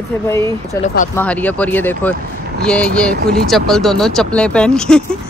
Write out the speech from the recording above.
थे भाई। चलो फातिमा हरी अप, और ये देखो ये खुली चप्पल, दोनों चप्पलें पहन के।